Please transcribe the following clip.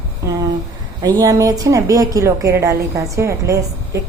અહીંયા મેં છે ને 2 કિલો કેરડા લીધા છે, એટલે 1.